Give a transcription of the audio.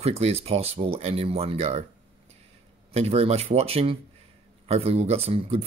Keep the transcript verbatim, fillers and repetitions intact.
quickly as possible and in one go. Thank you very much for watching. Hopefully we've got some good